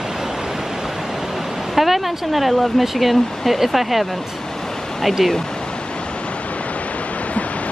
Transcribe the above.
Have I mentioned that I love Michigan? If I haven't, I do.